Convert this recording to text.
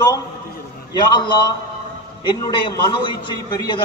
யா அல்லாஹ், என்னுடைய மனோ இச்சை பெரியதல்ல.